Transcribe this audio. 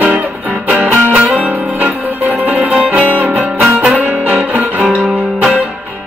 (no speech)